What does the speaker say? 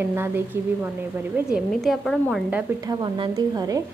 ଛେନା ଦେଇକି ବି ବନେଇ ପାରିବେ। ଯେମିତି ଆପଣ ମଣ୍ଡା ପିଠା ବନାନ୍ତି ଘରେ।